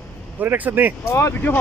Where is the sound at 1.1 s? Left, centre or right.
Left.